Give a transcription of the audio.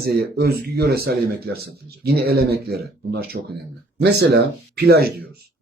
Özgü yöresel yemekler satılacak. Yine el emekleri. Bunlar çok önemli. Mesela plaj diyoruz.